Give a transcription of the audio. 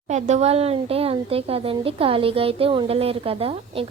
పెద్దవాళ్ళు అంటే అంతే కదండి, ఖాళీగా అయితే ఉండలేరు కదా. ఇంకా.